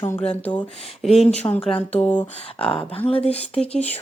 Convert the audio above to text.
সংক্রান্ত, রেন্ট সংক্রান্ত, বাংলাদেশ থেকে।